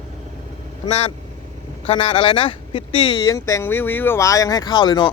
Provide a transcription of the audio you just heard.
ขนาดอะไรนะพิตตี้ยังแต่งวิวิวายังให้เข้าเลยเนาะ